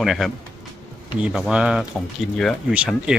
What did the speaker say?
นะครับ มีแบบว่าของกินเยอะอยู่ชั้น M